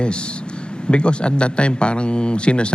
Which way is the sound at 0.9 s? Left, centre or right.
Left.